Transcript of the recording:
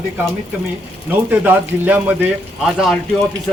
कमीत कमी 9 ते 10 जिल्ह्यामध्ये आज RTO office.